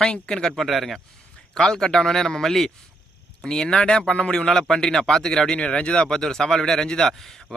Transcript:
பைக்குன்னு cut பண்ணுறாருங்க. Call cut ஆனோடனே நம்ம மல்லி, நீ என்னடா பண்ண முடியும் உன்னால் பண்ணுறி, நான் பார்த்துக்கிறேன் அப்படின்னு ரஞ்சிதா பார்த்து ஒரு சவால் விட, ரஞ்சிதா.